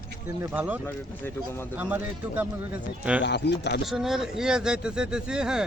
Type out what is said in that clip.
তেমনি ভালো। আমার এইটুকু আপনাদের কাছে। আপনি তাদের ইয়ে যাইতে চাইতেছি, হ্যাঁ।